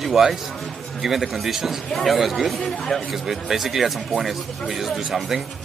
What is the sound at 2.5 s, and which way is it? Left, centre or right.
Speech, centre.